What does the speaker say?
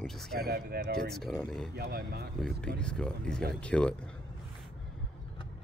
We'll just get Scott on here. Look at big Scott. He's going to kill it.